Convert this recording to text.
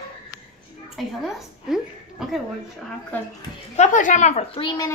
Are you filming this? Mm-hmm. Okay, well, you should have, because if I put a timer on for 3 minutes.